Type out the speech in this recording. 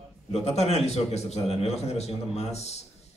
Lo ta Analiza Orquesta, o sea, La Nueva Generación ta mas.